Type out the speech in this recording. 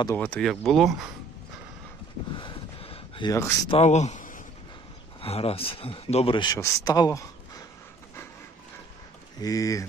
Згадувати, як було, як стало. Гаразд. Добре, що стало. І